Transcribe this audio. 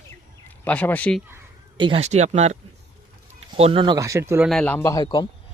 পাশাপাশি এই ঘাসটি আপনার অন্যান্য ঘাসের তুলনায় লম্বা হয় কম।